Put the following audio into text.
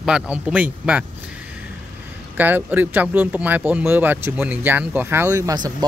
បាទអំពូមីងបាទការរៀបចំខ្លួនពុកម៉ែបងប្អូនមើលបាទជាមួយនឹងយ៉ាន់ក៏ហើយបាទសម្ប។